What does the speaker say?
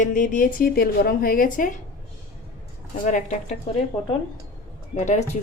তেল দিয়ে দিয়েছি, তেল গরম হয়ে গেছে। এবার একটা একটা করে পটল ব্যাটারে।